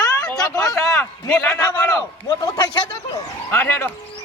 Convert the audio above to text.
ઝઘડો પાછા ઢીલા ના પાડો. મોટો થશે ઝઘડો. હા, હેડો.